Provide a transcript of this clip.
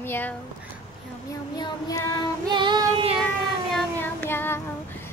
Meow, meow, meow, meow, meow, meow, meow, meow, meow, meow.